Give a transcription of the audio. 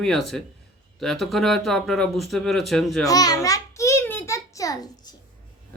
আছে। তো এতক্ষণে হয়তো আপনারা বুঝতে পেরেছেন যে আমরা কি নিতে চলছি।